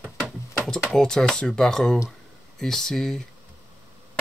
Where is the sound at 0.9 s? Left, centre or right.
Centre.